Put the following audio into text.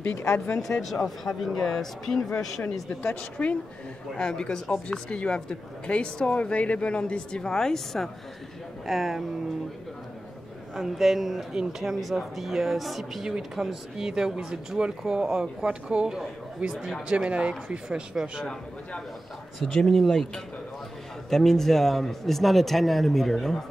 Big advantage of having a Spin version is the touchscreen, because obviously you have the Play Store available on this device. And then in terms of the CPU, it comes either with a dual core or quad core with the Gemini Lake refresh version. So Gemini Lake, that means it's not a 10 nanometer, no?